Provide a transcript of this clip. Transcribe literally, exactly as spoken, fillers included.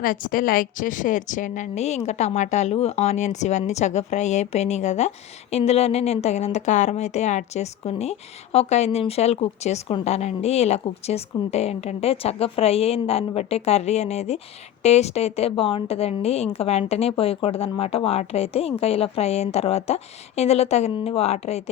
నచ్చితే లైక్ చేసి షేర్ చేయండి అండి. ఇంకా టమాటాలు, ఆనియన్స్ ఇవన్నీ చక్కగా ఫ్రై అయిపోయినాయి కదా, ఇందులోనే నేను తగినంత కారం అయితే యాడ్ చేసుకుని ఒక ఐదు నిమిషాలు కుక్ చేసుకుంటానండి. ఇలా కుక్ చేసుకుంటే ఏంటంటే చక్కగా ఫ్రై అయిన దాన్ని బట్టి కర్రీ అనేది టేస్ట్ అయితే బాగుంటుందండి. ఇంకా వెంటనే పోయకూడదు అనమాట వాటర్ అయితే. ఇంకా ఇలా ఫ్రై అయిన తర్వాత ఇందులో తగినన్ని వాటర్ అయితే.